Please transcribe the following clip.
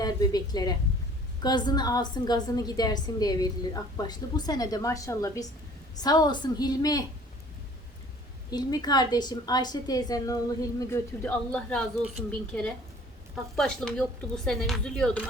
Bebeklere. Gazını alsın, gazını gidersin diye verilir akbaşlı. Bu sene de maşallah biz sağ olsun Hilmi. Hilmi kardeşim, Ayşe teyzenin oğlu Hilmi götürdü. Allah razı olsun bin kere. Akbaşlım yoktu bu sene, üzülüyordum.